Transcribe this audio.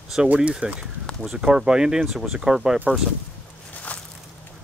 So what do you think? Was it carved by Indians or was it carved by a person?